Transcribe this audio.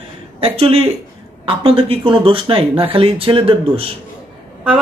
Actually আপনাদের কি কোনো দোষ নাই, না খালি ছেলেদের দোষ?